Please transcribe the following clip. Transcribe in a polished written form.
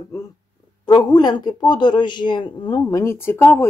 Прогулянки, подорожі, ну, мені цікаво.